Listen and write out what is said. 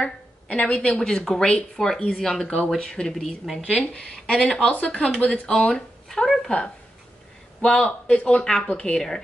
And everything, which is great for easy on the go, which Huda Beauty mentioned. And then it also comes with its own powder puff. Well, its own applicator.